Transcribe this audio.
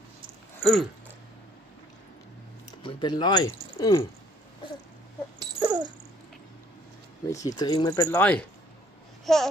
มันเป็นรอย ไม่ขีดตัวเองมันเป็นรอย